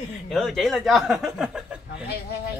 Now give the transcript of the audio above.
Ừ, chỉ lên cho. Thấy.